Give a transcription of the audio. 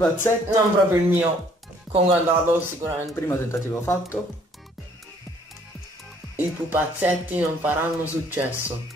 Pupazzetto. Non proprio il mio. Comunque è andato sicuramente. Primo tentativo fatto. I pupazzetti non faranno successo.